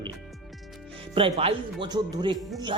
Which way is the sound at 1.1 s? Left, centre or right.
Centre.